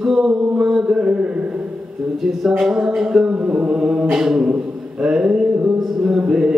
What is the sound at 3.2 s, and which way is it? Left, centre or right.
Mantra, right.